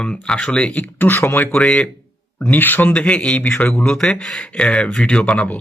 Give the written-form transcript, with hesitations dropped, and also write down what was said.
আসলে একটু সময় করে নিঃসন্দেহে এই বিষয়গুলোতে ভিডিও বানাবো।